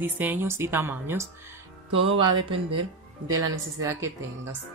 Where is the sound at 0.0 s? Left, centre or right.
Centre.